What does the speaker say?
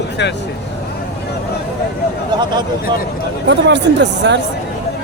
কত পার্সেন্ট আছে চার্জ?